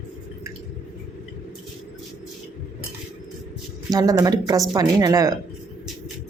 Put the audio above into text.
நல்லா இந்த மாதிரி ப்ரெஸ் பண்ணி நல்லா.